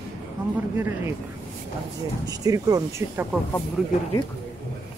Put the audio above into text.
Хамбургер Рик. А где? 4 кроны. Что это такое хамбургер Рик?